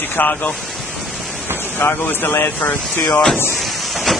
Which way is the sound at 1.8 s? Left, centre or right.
Left.